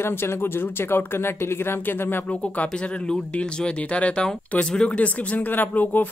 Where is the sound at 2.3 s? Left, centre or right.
Left.